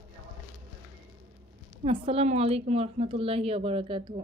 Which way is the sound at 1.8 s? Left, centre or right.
Right.